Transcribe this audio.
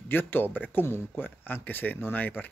Di ottobre. Comunque, anche se non hai